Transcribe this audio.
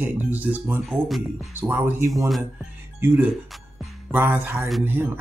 Can't use this one over you. So why would he want you to rise higher than him?